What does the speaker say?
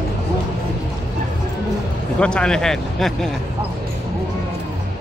Got tiny head.